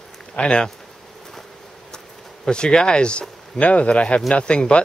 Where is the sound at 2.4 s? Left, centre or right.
Centre.